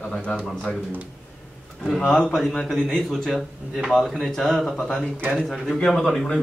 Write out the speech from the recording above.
اداکار بن سکدے ہو؟ فی الحال بھاجی میں کدی نہیں سوچیا، جے مالک نے چاہیا تاں پتہ نہیں، کہہ نہیں سکدے۔ کیونکہ میں تہاڈی ہنے۔